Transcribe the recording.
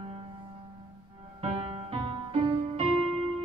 (no speech)